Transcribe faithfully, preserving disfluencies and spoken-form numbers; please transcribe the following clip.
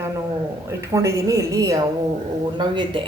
ನಾನು ಇಟ್ಕೊಂಡಿದ್ದೀನಿ ಇಲ್ಲಿ ಅವು ನೈವೇದ್ಯ.